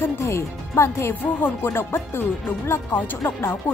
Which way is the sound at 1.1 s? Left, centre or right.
Left.